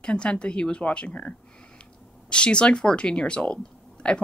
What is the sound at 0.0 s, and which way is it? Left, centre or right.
Speech, centre.